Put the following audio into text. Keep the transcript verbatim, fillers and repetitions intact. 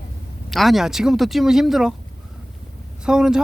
아니야, 지금부터 뛰면 힘들어. 서우는.